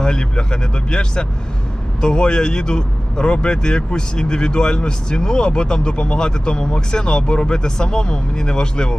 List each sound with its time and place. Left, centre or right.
0.0 s speech: left